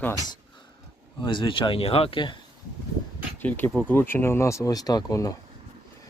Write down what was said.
Ось звичайні гаки. Тільки покручене у нас ось так воно.